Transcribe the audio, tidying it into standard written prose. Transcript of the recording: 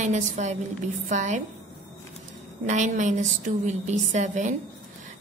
Minus 5 will be 5. 9 minus 2 will be 7.